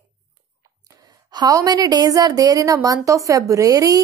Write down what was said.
How many days are there in a month of February?